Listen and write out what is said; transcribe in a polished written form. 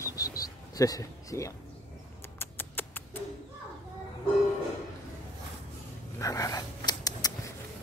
Siap.